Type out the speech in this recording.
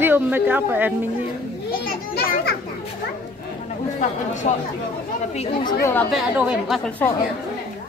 Dia make up and mini. Tapi u sudah rabek ado wem ka so.